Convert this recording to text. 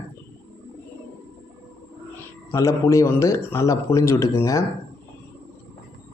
நல்லா புளியை வந்து நல்லா புளிஞ்சு விட்டுக்குங்க.